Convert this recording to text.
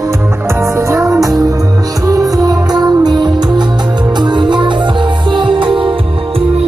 感谢有你，世界更美丽。我要谢谢你，因为。